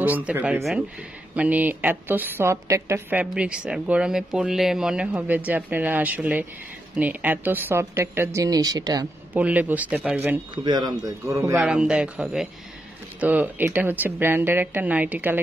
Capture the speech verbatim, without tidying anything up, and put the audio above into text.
বুঝতে পারবেন, মানে এত সফট একটা ফ্যাব্রিক্স, আর গরমে পরলে মনে হবে যে আপনারা আসলে মানে এত সফট একটা জিনিস, এটা পরলে বুঝতে পারবেন খুবই আরামদায়ক, গরমে খুব আরামদায়ক হবে। তো এটা হচ্ছে ব্র্যান্ডের একটা নাইটি কালেকশন।